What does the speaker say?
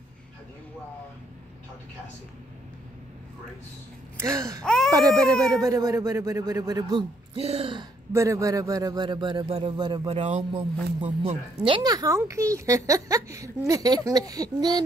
Have you talked to Cassie? Grace? Butter, butter, butter, butter, butter, butter, butter, butter, butter, boom. Butter, butter, butter, butter, butter, butter, butter, butter, um, um, um, um, um. Nana hungry. Nana.